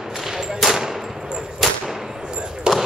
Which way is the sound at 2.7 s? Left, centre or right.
Right.